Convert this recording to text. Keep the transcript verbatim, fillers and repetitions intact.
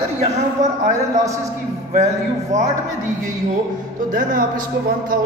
अगर यहाँ पर आयरन लॉसेस की वैल्यू वाट में दी गई हो तो then आप इसको वन।